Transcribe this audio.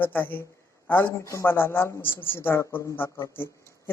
आहे. आज मी तुम्हाला लाल मसूरची डाळ करून दाखवते.